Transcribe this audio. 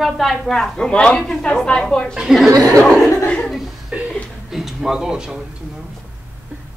Rub thy brow. No, Mom. I do confess thy fortune. No. My lord, shall I get him now?